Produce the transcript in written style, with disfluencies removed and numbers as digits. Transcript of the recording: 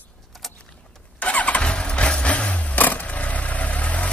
(no speech)